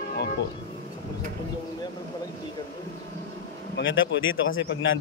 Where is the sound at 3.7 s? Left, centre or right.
Left.